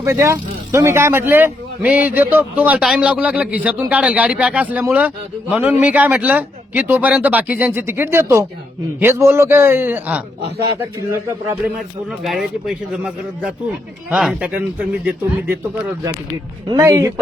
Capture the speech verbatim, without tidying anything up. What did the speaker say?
रुपये द्या. तुम्ही काय म्हटले, मी देतो तुम्हाला, टाइम लागू लागला खिशातून काढेल, गाडी पॅक असल्यामुळं. म्हणून मी काय म्हटलं की तोपर्यंत बाकीच्यांची तिकीट देतो, हेच बोललो की हा. आता आता चिल्लरचा प्रॉब्लेम आहे, पूर्ण गाड्याचे पैसे जमा करत जातो हा. आणि त्याच्यानंतर मी देतो, मी देतो करत जा तिकीट. नाही.